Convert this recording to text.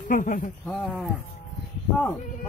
हाँ।